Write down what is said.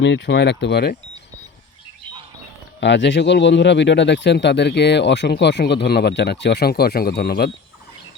Minute সময় লাগতে পারে। আর যে সকল বন্ধুরা ভিডিওটা দেখছেন তাদেরকে অসংখ্য অসংখ্য ধন্যবাদ জানাচ্ছি, অসংখ্য অসংখ্য ধন্যবাদ।